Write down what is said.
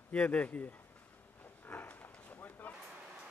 ये देखिए।